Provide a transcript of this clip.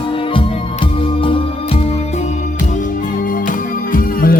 ไม่